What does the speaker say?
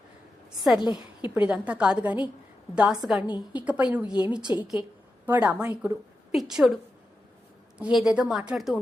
సర్లే, ఇప్పుడు ఇదంతా కాదు గాని దాసుగాణ్ణి ఇకపై నువ్వు ఏమీ చెయ్యకే. వాడు అమాయకుడు, పిచ్చోడు, ఏదేదో మాట్లాడుతూ.